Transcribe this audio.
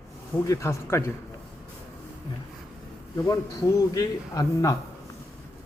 복이 5가지. 예. 이건 부귀 안락.